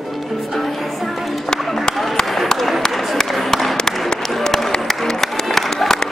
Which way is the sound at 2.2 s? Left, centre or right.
Centre.